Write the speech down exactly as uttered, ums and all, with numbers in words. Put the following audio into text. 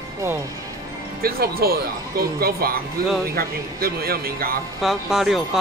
哦，这是超不错的啊，够够罚，就是你看明这么样明嘎。八八六八。